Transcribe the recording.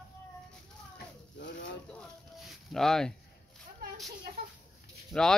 Rồi. Rồi.